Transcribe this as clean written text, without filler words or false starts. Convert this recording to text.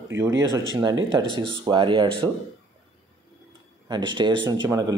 UDS వచ్చిందండి, 36 square yards. And stairs నుంచి మనకు.